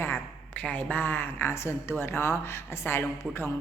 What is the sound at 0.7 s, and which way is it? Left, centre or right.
A woman's voice, left.